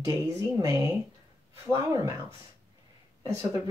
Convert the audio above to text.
Daisy May Flowermouth. And so the